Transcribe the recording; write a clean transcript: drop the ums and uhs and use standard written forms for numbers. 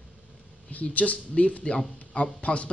He just leave the possibility.